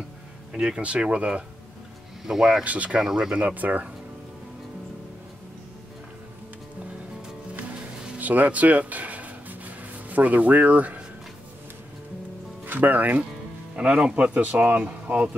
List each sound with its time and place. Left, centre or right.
0.5 s speech: centre
2.2 s speech: centre
2.6 s speech: right
3.0 s speech: centre
3.3 s speech: right
8.2 s a sound: right
12.6 s speech: right
13.7 s speech: centre